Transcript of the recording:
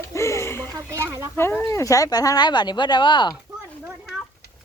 บ่เข้าเกียร์ให้เรา เอ้ยใช้ไปทางไหนบัดนี้เบิดได้บ่ พูดเบิดเฮา